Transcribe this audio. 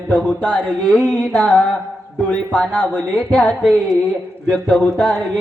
होतार येईना, डोळे पाणावले त्याचे, व्यक्त होता.